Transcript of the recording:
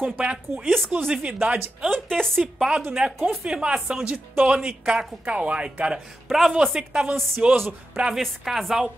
Acompanhar com exclusividade antecipado, né, a confirmação de Tonikaku Kawaii, cara. Pra você que tava ansioso pra ver esse casal